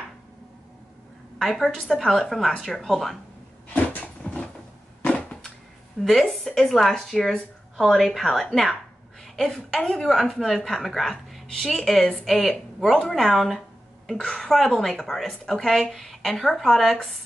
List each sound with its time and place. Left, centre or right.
1.4 s a woman's voice: centre
4.2 s cupboard open or close: centre
5.0 s a sound: centre
6.0 s a woman's voice: centre
10.3 s a woman's voice: centre
14.0 s a woman's voice: centre